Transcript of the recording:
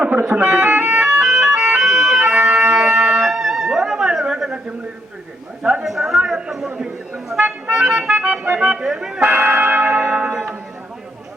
పడుచున్నది. ఘోరమైన వేట గడ్డములు నిరూపించి కరుణాయత్నములు మీ చిత్తమున ఇంకేమీ లేదు.